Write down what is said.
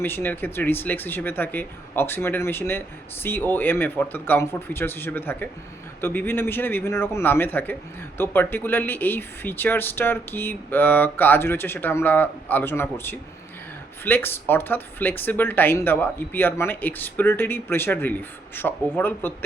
মেশিনের ক্ষেত্রে রিসলেক্স হিসেবে থাকে, অক্সিমেটের মেশিনে COMF অর্থাৎ কমফোর্ট ফিচার্স হিসেবে থাকে। তো বিভিন্ন মেশিনে বিভিন্ন রকম নামে থাকে। তো পার্টিকুলারলি এই ফিচার্সটার কি কাজ রয়েছে সেটা আমরা আলোচনা করছি। ফ্লেক্স অর্থাৎ ফ্লেক্সিবল টাইম দেওয়া, EPR মানে expiratory pressure relief. Overall প্রত্যেক